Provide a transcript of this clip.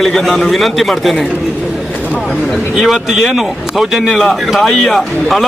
ನಾನು ವಿನಂತಿ ಮಾಡ್ತೇನೆ. ಇವತ್ತಿಗೇನು ಸೌಜನ್ಯಳ ತಾಯಿಯ ಅಳ.